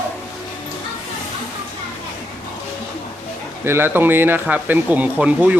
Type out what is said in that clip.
นี่และตรงนี้นะครับเป็นกลุ่มคนผู้อยู่